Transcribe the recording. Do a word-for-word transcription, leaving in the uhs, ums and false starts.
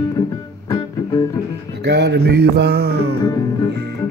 I gotta move on.